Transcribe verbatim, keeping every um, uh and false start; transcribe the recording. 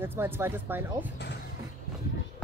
Setz mein zweites Bein auf.